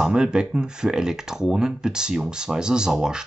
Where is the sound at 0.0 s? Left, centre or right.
Right.